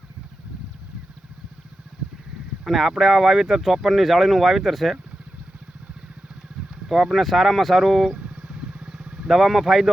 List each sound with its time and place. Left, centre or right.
2.6 s speech: centre
6.8 s speech: centre
8.2 s vehicle: right
9.2 s speech: centre